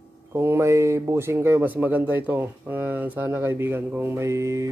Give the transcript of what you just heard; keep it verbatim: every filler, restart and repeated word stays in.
Kung may busing kayo, mas maganda ito. Uh, sana kaibigan, kung may